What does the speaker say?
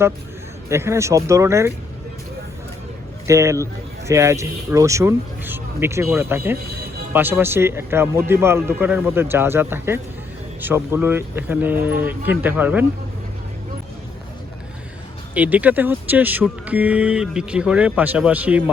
এখানে সব ধরনের তেল, পেঁয়াজ, রসুন বিক্রি করে থাকে। পাশাপাশি একটা মুদিমাল দোকানের মধ্যে যা যা থাকে সবগুলোই এখানে কিনতে পারবেন। এই দিকটাতে হচ্ছে শুটকি বিক্রি করে, পাশাপাশি।